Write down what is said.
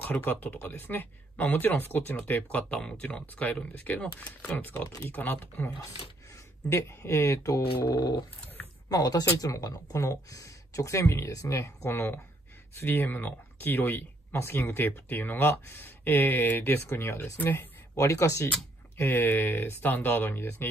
カルカットとかですね。まあもちろんスコッチのテープカッターももちろん使えるんですけれども、そういうのを使うといいかなと思います。で、まあ私はいつもこの直線日にですね、この 3M の黄色いマスキングテープっていうのが、デスクにはですね、割かし、スタンダードにですね、